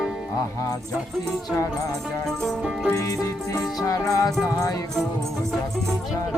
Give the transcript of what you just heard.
আহা জাতি ছাড়া যায়, পিরিতি ছাড়া যায় গো, জাতি ছাড়া।